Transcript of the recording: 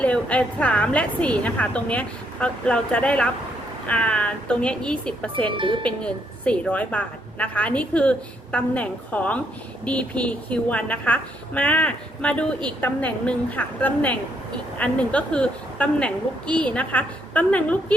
เร็ว3และ4นะคะ ตรงนี้ เราจะได้รับ ตรงนี้ 20%หรือเป็นเงิน 400 บาทนะคะ นี่คือตำแหน่งของ DPQ1 นะคะ มาดูอีกตำแหน่งหนึ่งค่ะ ตำแหน่งอีกอันหนึ่งก็คือตำแหน่ง Rookie นะคะ ตำแหน่ง Rookie